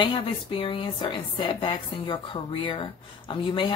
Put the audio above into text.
May have experienced certain setbacks in your career. You may